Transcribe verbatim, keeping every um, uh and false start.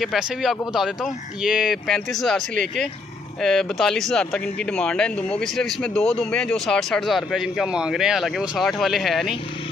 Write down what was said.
ये पैसे भी आपको बता देता हूँ, ये पैंतीस हज़ार से लेके बतालीस हज़ार तक इनकी डिमांड है इन दुम्बों की। सिर्फ इसमें दो दुम्बे हैं जो साठ साठ हज़ार रुपये जिनका मांग रहे हैं, हालांकि वो साठ वाले है नहीं।